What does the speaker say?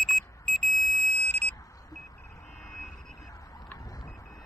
(no speech)